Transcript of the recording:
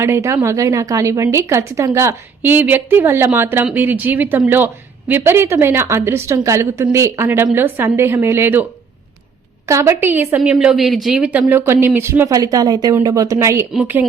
ఆడైనా మగైనా కానివ్వండి, ఖచ్చితంగా ఈ వ్యక్తి వల్ల మాత్రం వీరి జీవితంలో విపరీతమైన అదృష్టం కలుగుతుంది అనడంలో సందేహమే లేదు. కాబట్టి ఈ సమయంలో వీరి జీవితంలో కొన్ని మిశ్రమ ఫలితాలు అయితే ఉండబోతున్నాయి. ముఖ్యంగా.